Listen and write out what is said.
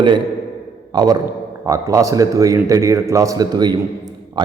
അവർ ആ ക്ലാസ്സിലെത്തുകയും ടെഡിയുടെ ക്ലാസ്സിലെത്തുകയും.